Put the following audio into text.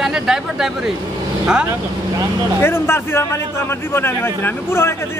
Driver ড্রাইভারই। হ্যাঁ, এরকম দার্সিরা মালিক তো আমার জীবনে আমি পাইছি না। আমি বুড়ো হয়ে গেছি।